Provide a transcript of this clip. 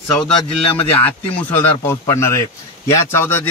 14 जिल्ह्यामध्ये अतिमुसळधार पाऊस पडणार आहे. या 14.